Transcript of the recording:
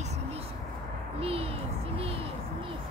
Ліс, ліс, ліс, ліс.